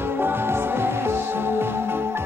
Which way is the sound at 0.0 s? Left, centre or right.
Right.